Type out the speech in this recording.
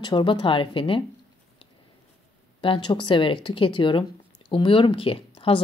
Çorba tarifini ben çok severek tüketiyorum. Umuyorum ki hazır.